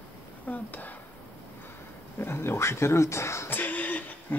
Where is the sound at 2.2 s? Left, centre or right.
Left.